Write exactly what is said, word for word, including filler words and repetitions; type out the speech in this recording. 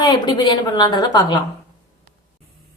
எப்படி பிரியாணி பண்ணலான்றதை பார்க்கலாம்.